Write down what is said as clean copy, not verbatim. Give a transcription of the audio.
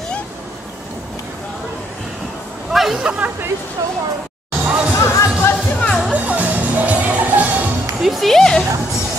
I just hit my face so hard. I busted my lip on it. You see it?